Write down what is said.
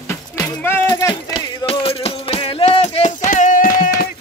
നിന്മകൻ ചെയ്തൊരു വേല കേൾക്കേ.